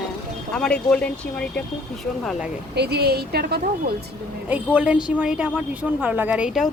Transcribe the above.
আমার এই গোল্ডেন শিমারিটা খুব ভীষণ ভালো লাগে। এই যে এইটার কথাও বলছিল। এই গোল্ডেন শিমারিটা আমার ভীষণ ভালো লাগে, আর এইটাও।